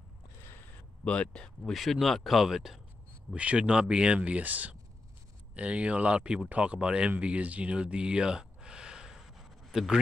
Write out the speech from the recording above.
But we should not covet. We should not be envious. And, you know, a lot of people talk about envy as, you know, the